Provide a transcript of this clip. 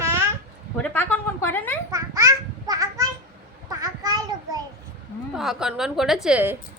করে পা কনকন করে না? পা কনকন করেছে।